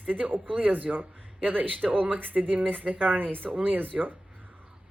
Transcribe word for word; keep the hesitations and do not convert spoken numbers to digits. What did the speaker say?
İstediği okulu yazıyor. Ya da işte olmak istediği meslek her neyse onu yazıyor.